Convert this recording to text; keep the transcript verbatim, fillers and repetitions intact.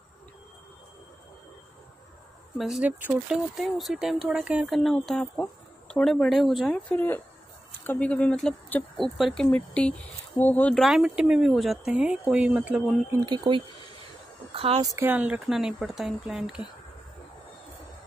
बस जब छोटे होते हैं उसी टाइम थोड़ा केयर करना होता है आपको, थोड़े बड़े हो जाएं फिर कभी कभी मतलब जब ऊपर के मिट्टी वो हो, ड्राई मिट्टी में भी हो जाते हैं, कोई मतलब उन इनके कोई ख़ास ख्याल रखना नहीं पड़ता इन प्लांट के।